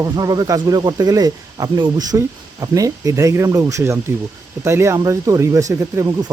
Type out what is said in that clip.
প্রফেশনালভাবে কাজগুলো করতে গেলে আপনি অবশ্যই এই ডায়াগ্রামটা অবশ্যই জানতে হইব। তো তাইলে আমরা যেহেতু রিভাইসের ক্ষেত্রে এবং।